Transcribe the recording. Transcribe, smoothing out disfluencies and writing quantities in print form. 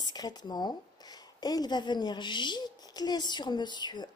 Discrètement, et il va venir gicler sur monsieur.